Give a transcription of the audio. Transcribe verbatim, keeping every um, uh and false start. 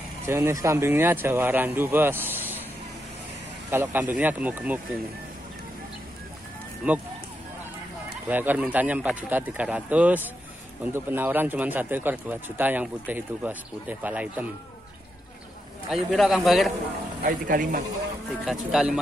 Jenis kambingnya Jawa Randu, bos. Kalau kambingnya gemuk-gemuk ini. Gemuk. Dua ekor mintanya empat juta tiga ratus. Untuk penawaran cuma satu ekor dua juta yang putih itu, bos, putih pala hitam. Ayo pira, Kang Bakir? Ayo tiga puluh lima. tiga juta lima.